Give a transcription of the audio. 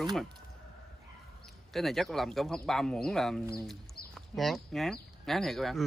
Đúng rồi. Cái này chắc làm cỡ ba muỗng là ngán. Ngán, ngán thiệt các bạn.